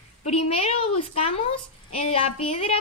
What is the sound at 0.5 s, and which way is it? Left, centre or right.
A woman's voice, centre.